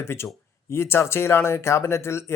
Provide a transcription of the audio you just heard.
ഈ ചർച്ചയിലാണ് ക്യാബിനറ്റിൽ.